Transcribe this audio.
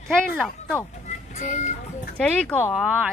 테일러 또. 제이코. 제이코. 아,